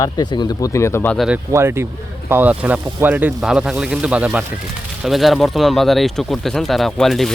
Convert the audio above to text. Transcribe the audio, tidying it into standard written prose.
বাড়তেছে কিন্তু প্রতিনিয়ত, বাজারের কোয়ালিটি পাওয়া যাচ্ছে না। কোয়ালিটি ভালো থাকলে কিন্তু বাজার বাড়তেছে। তবে যারা বর্তমান বাজারে স্টক করতেছেন তারা কোয়ালিটি।